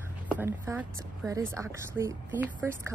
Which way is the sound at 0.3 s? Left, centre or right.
Centre.